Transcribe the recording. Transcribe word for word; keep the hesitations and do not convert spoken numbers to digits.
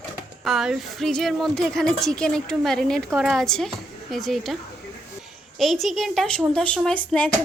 আর ফ্রিজের মধ্যে এখানে চিকেন একটু ম্যারিনেট করা আছে, এই যে এটা। এই চিকেনটা সন্ধ্যার সময় স্ন্যাক।